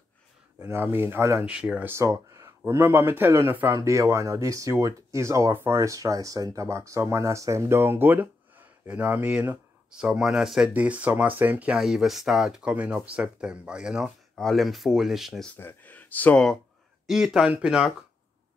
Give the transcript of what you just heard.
You know what I mean? Alan Shearer. So remember me telling you from day one, this youth is our first choice centre back. Some man I say him down good. You know what I mean? Some man I said this, some I say him can't even start coming up September, you know? All them foolishness there. So Ethan Pinnock.